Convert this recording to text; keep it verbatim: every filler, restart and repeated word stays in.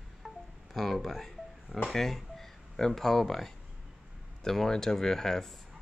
Power by. Okay, when power by, the monitor will have.